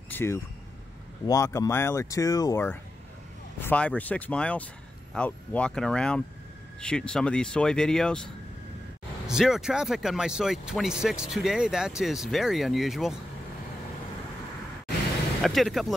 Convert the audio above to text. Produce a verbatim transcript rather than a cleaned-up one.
To walk a mile or two or five or six miles out walking around shooting some of these Soi videos. Zero traffic on my Soi twenty-six today. That is very unusual. I've did a couple of